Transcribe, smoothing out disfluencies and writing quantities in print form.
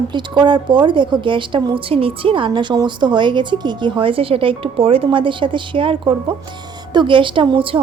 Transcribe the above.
Complete করার পর দেখো গ্যাসটা মুছে নিচ্ছি, রান্না সমস্ত হয়ে গেছে। কি কি হয়েছে সেটা একটু পরে তোমাদের সাথে শেয়ার করব। তো গ্যাসটা মুছে।